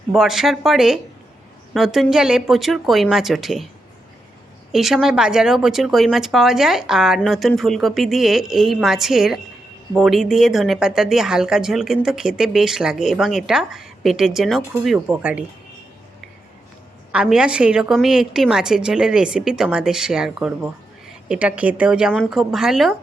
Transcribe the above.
বর্ষার পরে নতুন জলে প্রচুর কই মাছ ওঠে। এই সময় বাজারেও প্রচুর কই মাছ পাওয়া যায়। আর নতুন ফুলকপি দিয়ে এই মাছের বড়ি দিয়ে ধনেপাতা দিয়ে হালকা ঝোল কিন্তু খেতে বেশ লাগে এবং এটা পেটের জন্য খুবই উপকারী। আমি আর সেই রকমই একটি মাছের ঝোলের রেসিপি তোমাদের শেয়ার করব। এটা খেতেও যেমন খুব ভালো।